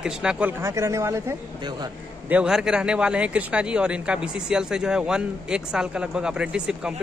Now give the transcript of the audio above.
कृष्णा कोल कहाँ के रहने वाले थे? देवघर। देवघर के रहने वाले हैं कृष्णा जी। और इनका BCCL से जो है 1 साल का लगभग अप्रेंटिसशिप कंप्लीट।